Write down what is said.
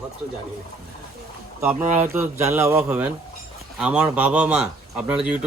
তো জানি না। তো আপনারা হয়তো জানলে অবাক হবেন, আমার বাবা মা, আপনারা যে ইউটিউব।